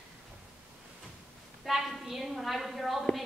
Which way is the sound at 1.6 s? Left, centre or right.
Centre.